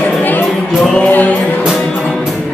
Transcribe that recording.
Darling.